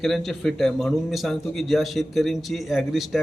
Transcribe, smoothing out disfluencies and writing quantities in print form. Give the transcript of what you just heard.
शेतकऱ्यांचे फिट आहे. म्हणून मी सांगतो की ज्या शेतकऱ्यांची ॲग्रीस्टॅक.